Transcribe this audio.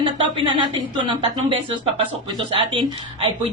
Natapin na natin ito ng 3 beses, papasok po ito sa atin, ay pwede.